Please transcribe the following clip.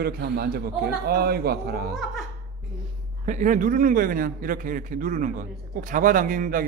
이렇게 한번 만져볼게요. 아이고 아파라. 그냥 누르는 거예요, 그냥 이렇게 이렇게 누르는 거. 꼭 잡아당긴다기.